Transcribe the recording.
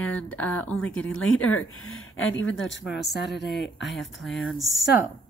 And only getting later. And even though tomorrow's Saturday, I have plans. So.